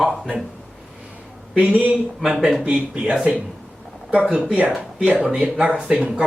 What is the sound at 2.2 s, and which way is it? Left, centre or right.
Speech, centre.